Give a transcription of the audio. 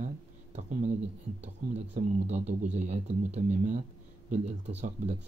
تقوم الأجسام المضادة وجزيئات المتممات بالالتصاق بالأجسام.